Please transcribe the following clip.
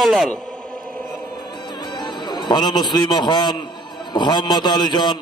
Mana Muslimaxon, Muhammad Alijon.